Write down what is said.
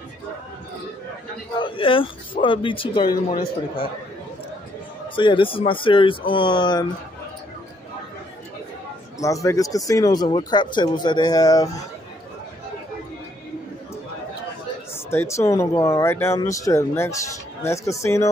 Oh, yeah, for it be 2:30 in the morning, it's pretty packed. So yeah, this is my series on Las Vegas casinos and what crap tables that they have. Stay tuned, I'm going right down the strip. Next casino.